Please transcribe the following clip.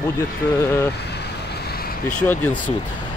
Будет еще один суд.